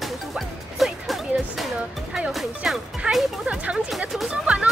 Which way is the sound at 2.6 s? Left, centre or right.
Centre.